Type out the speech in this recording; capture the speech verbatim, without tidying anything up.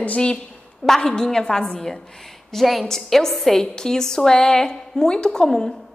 De barriguinha vazia. Gente, eu sei que isso é muito comum.